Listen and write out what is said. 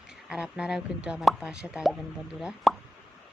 আর আপনারাও কিন্তু আমার পাশে থাকবেন বন্ধুরা।